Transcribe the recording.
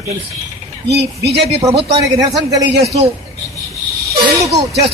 ఈ బీజేపీ ప్రభుత్వానికి నిరసన తెలియజేస్తూ ఎందుకు చేస్తున్నారు?